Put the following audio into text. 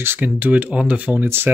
can do it on the phone itself.